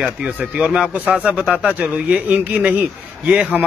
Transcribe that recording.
हो सकती है। और मैं आपको साथ साथ बताता चलूँ, ये इनकी नहीं, ये हमारे।